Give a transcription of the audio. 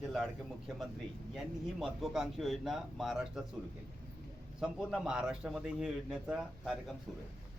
लाडके मुख्यमंत्री यांनी ही महत्त्वाकांक्षी योजना महाराष्ट्रात सुरू केली. संपूर्ण महाराष्ट्रामध्ये ही योजनेचा कार्यक्रम सुरू आहे.